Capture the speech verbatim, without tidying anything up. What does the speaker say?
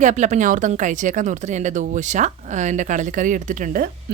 ഗ്യാപ്പിൽ അപ്പം ഞാൻ ഓർത്ത് അങ്ങ് കഴിച്ചേക്കാൻ ഓർത്തിട്ട് എന്റെ ദോശ, എന്റെ കടലക്കറി എടുത്തിട്ടുണ്ട്.